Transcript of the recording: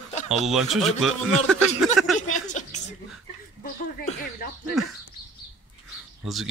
Al ulan çocuklar. Bunlar da peşinden geliyor. Baba ve evlatları. Azıcık.